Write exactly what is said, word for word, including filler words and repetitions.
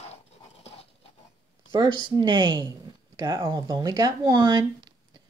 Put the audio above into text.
First name. Got, oh, I've only got one.